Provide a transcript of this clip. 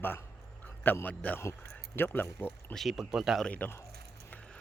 Tamad daw. Joke lang po. Masipag po ang tao rito.